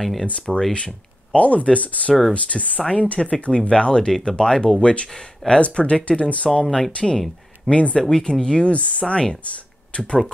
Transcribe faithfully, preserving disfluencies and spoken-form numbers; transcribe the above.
Inspiration. All of this serves to scientifically validate the Bible, which, as predicted in Psalm nineteen, means that we can use science to proclaim